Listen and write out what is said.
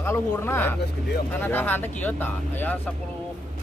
Kaluhurna. Geus gede. Karena dahan teh kieu tah, aya 10.